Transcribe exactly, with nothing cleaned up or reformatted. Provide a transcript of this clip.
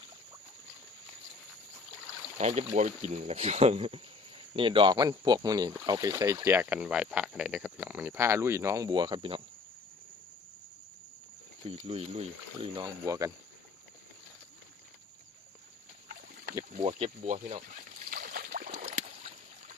หาเก็บบัวไปกินแล้วพี่น้อง นี่ดอกมันพวกมันนี่เอาไปใส่แจกันไหว้พระกันได้นะครับพี่น้องมันนี่ผ้าลุยน้องบัวครับพี่น้อง ลุยลุยลุยลุยน้องบัวกัน เก็บบัวเก็บบัวพี่น้อง